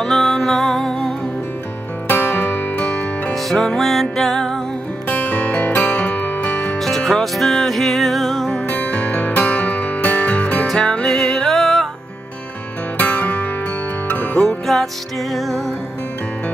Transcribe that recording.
Alone, the sun went down just across the hill, and the town lit up, and the road got still.